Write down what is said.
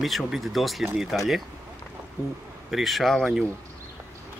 Mi ćemo biti dosljedni i dalje u rješavanju.